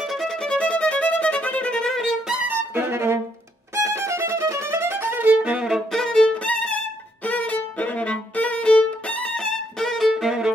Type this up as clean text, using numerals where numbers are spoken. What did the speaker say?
(no speech)